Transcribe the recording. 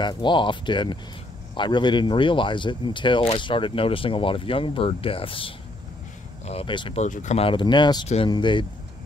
That loft, and I really didn't realize it until I started noticing a lot of young bird deaths. Basically, birds would come out of the nest and they'd